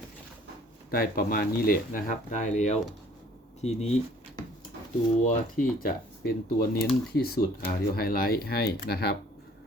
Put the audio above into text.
ได้ประมาณนี้แหละนะครับ ได้แล้ว ทีนี้ ตัวที่จะเป็นตัวเน้นที่สุดเดี๋ยวไฮไลท์ให้นะครับ